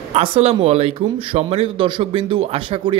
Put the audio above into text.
আসসালামু আলাইকুম সম্মানিত দর্শকবিন্দু, আশা করি।